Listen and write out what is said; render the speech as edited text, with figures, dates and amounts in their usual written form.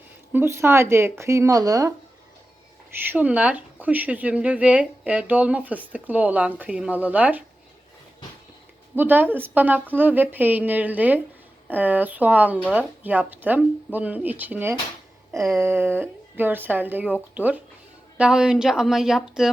Bu sade kıymalı. Şunlar kuş üzümlü ve dolma fıstıklı olan kıymalılar. Bu da ıspanaklı ve peynirli soğanlı yaptım. Bunun içini görselde yoktur. Daha önce ama yaptığım.